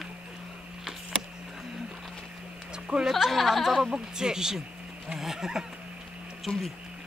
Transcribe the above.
초콜릿 주면 안 잡아먹지. 뒤에 귀신. 좀비.